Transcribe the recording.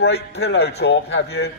Great pillow talk, have you?